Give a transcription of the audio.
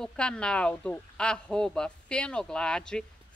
O canal do @Fenoglad.